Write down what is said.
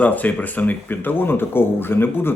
Цей представник Пентагону, такого вже не буде.